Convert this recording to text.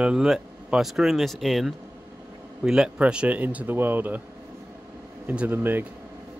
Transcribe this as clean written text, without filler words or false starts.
By screwing this in, we let pressure into the welder, into the MIG.